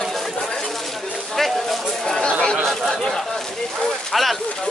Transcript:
Halal.